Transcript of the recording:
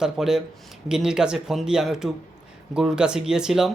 তারপরে গিন্নির কাছে ফোন দিয়ে আমি একটু গরুর কাছে গিয়েছিলাম।